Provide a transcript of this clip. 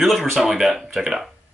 If you're looking for something like that, check it out.